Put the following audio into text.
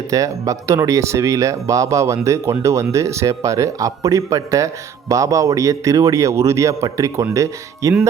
பக்தனுடைய செவியில் பாபா வந்து கொண்டு வந்து சேர்ப்பார். அப்படிப்பட்ட பாபாவுடைய திருவடியை உறுதியாக பற்றி கொண்டு இந்த